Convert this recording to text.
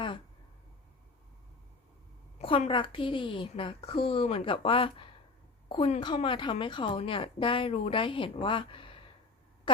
ความรักที่ดีนะ คือเหมือนกับว่า คุณเข้ามาทำให้เขาเนี่ยได้รู้ได้เห็นว่า